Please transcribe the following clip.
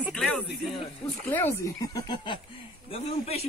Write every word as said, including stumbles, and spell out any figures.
Cleusi. Os Cleusi. Deve ser um peixe.